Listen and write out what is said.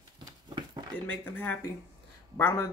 Didn't make them happy. Bottom of the